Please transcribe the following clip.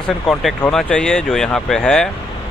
Contact होना चाहिए जो यहाँ पे है।